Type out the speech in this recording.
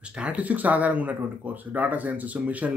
Statistics ఆధారంగా ఉన్నటువంటి course, data sciences, machine.